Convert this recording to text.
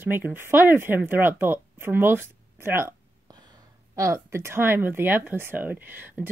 Making fun of him throughout the time of the episode.